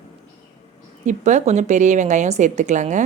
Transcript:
இப்போ கொஞ்சம் பெரிய வெங்காயம் சேர்த்துக்கலாங்க.